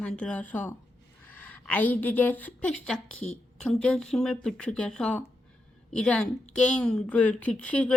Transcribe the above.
만들어서 아이들의 스펙 쌓기, 경쟁심을 부추겨서 이런 게임 룰 규칙을.